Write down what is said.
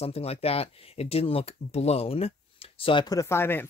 Something like that. It didn't look blown. So I put a 5 amp